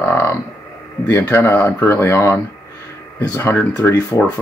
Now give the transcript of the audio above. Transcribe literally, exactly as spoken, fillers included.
Um, the antenna I'm currently on is a hundred thirty-four foot.